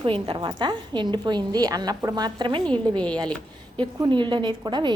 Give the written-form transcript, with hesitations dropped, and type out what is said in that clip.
పోయిన తర్వాత ఎండిపోయింది అన్నప్పుడు మాత్రమే నీళ్లు వేయాలి. ఎక్కువ నీళ్ళు అనేది కూడా.